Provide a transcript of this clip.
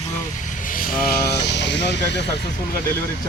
ఇప్పుడు వినోద్కి అయితే సక్సెస్ఫుల్గా డెలివరీ ఇచ్చాం.